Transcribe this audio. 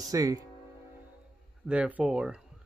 C. Therefore,